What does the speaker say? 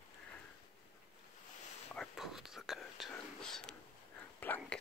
I pulled the curtains, blanket.